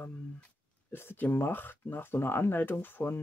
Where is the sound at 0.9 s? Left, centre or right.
Left.